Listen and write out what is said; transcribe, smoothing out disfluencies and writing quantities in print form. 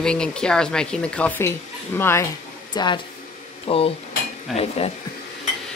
And Kiara's making the coffee. My dad, Paul. Hey, Dad.